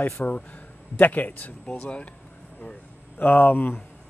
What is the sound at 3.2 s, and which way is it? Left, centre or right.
Speech, left.